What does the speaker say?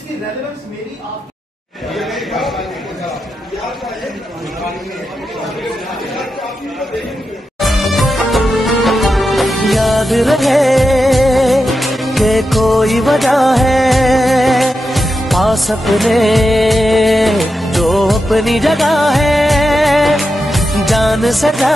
इसकी रेलेवेंस मेरी आप याद रहे कि कोई वजह है पास अपने जो अपनी जगह है, जान से।